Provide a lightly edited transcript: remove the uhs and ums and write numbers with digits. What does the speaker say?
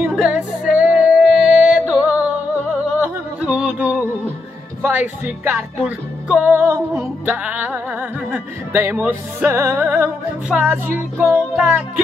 Ainda é cedo, tudo vai ficar por conta da emoção. Faz de conta que.